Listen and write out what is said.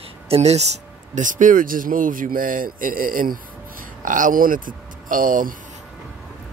And this, the spirit just moves you, man. And I wanted to